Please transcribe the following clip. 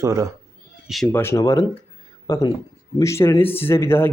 Sonra işin başına varın. Bakın, müşteriniz size bir daha